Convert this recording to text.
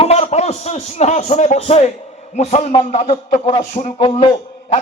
তোমার পারস্যের সিংহাসনে বসে মুসলমান রাজত্ব করা শুরু করলো।